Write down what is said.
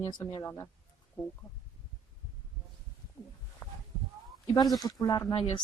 Mięso mielone w kółko. I bardzo popularna jest.